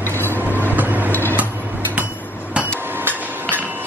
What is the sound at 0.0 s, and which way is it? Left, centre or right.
Vehicle, left.